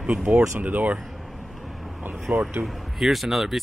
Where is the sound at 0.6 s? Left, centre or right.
Right.